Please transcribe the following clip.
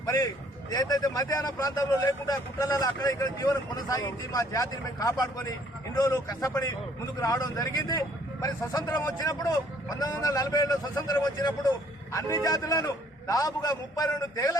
మరి ఏదైతే మధ్యాహ్న ప్రాంతంలో లేకుండా గుట్టలలో అక్కడ ఇక్కడ జీవనం కొనసాగించి మా జాతిని మేము కాపాడుకొని ఇన్ని రోజులు కష్టపడి ముందుకు రావడం జరిగింది. మరి స్వతంత్రం వచ్చినప్పుడు 1947లో స్వతంత్రం వచ్చినప్పుడు అన్ని జాతులను దాదాపుగా 32 తెగల.